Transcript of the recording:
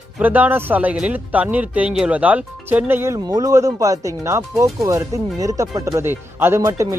பிரதான சாலைகளில் தண்ணீர் தேங்கியுள்ளதால் சென்னையில் முழுவதும் பார்த்தீங்கன்னா போக்குவரத்து நிறுத்தப்பட்டுள்ளது. அது மட்டும்.